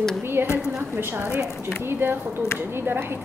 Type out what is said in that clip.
الجنوبية، هل هناك مشاريع جديدة، خطوط جديدة راح؟